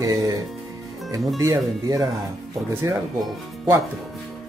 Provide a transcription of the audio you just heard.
Que en un día vendiera, por decir algo, 4.